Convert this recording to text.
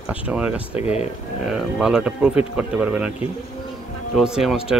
কাস্টমারের কাছ থেকে ভালো একটা প্রফিট করতে পারবেন আর কি। তো ওসিয়া মাস্টার।